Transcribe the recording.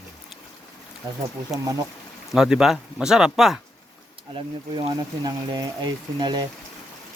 Nasa po siyang manok. O, di ba? Masarap pa. Alam niyo po yung ano sinangle, ay sinale.